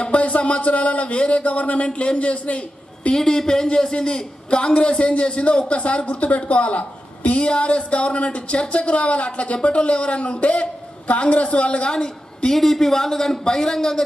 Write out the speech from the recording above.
70 సంవత్సరాల వేరే గవర్నమెంట్లు ఏం చేసినాయి, టీడీపీ ఏం చేసింది, కాంగ్రెస్ ఏం చేసిందో ఒక్కసారి గుర్తుపెట్టుకోవాలా. టీఆర్ఎస్ గవర్నమెంట్ చర్చకు రావాలి. అట్లా చెప్పేటోళ్ళు ఎవరన్నా ఉంటే కాంగ్రెస్ వాళ్ళు కానీ టీడీపీ వాళ్ళు కానీ బహిరంగంగా.